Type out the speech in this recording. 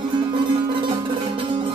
(no speech)